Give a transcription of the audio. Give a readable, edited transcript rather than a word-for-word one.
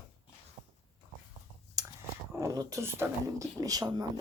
O Lotus da benim gitmiş olmam.